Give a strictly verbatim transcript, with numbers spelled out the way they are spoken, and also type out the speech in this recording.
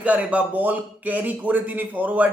বা বল ক্যারি করে তিনি ফরওয়ার্ড।